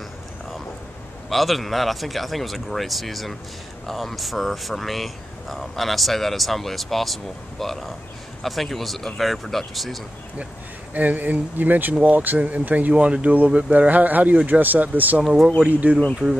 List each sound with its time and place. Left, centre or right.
1.3 s speech: centre
10.9 s speech: right